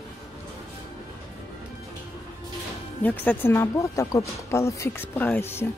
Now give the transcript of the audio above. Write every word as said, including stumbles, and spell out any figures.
Я, кстати, набор такой покупала в фикс-прайсе.